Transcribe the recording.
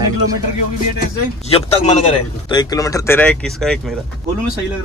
Kilometre की होगी भैया टेस्ट ड्राइव? जब तक मन करे तो 1 किलोमीटर तेरा, एक इसका, एक मेरा। बोलूं मैं सही लग।